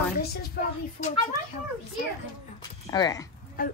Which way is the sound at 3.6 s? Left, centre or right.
Left.